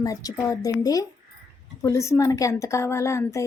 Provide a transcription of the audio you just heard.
మర్చిపోవద్దండి. పులుసు మనకి ఎంత కావాలో అంత.